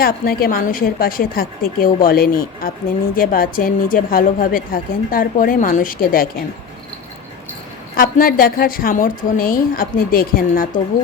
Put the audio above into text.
আপনাকে মানুষের পাশে থাকতে কেউ বলেনি। আপনি নিজে বাঁচেন, নিজে ভালোভাবে থাকেন, তারপরে মানুষকে দেখেন। আপনার দেখার সামর্থ্য নেই, আপনি দেখেন না, তবু।